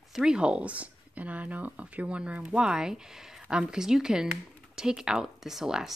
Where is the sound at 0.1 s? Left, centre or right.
Centre.